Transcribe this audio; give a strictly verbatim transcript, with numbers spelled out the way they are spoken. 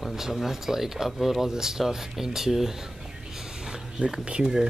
So I'm gonna have to like upload all this stuff into the computer.